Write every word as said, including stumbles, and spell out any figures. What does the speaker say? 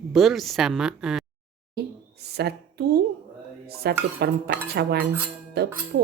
Bersamaan satu satu per empat cawan tepung.